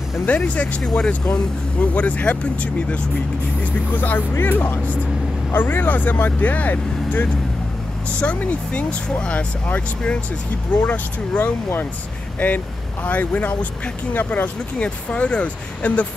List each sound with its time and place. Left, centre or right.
0.3 s speech: left
3.9 s speech: left
11.3 s speech: left
14.8 s speech: left